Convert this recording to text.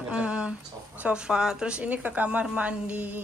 Sofa. Terus ini ke kamar mandi.